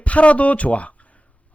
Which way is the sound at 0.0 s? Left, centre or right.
Left.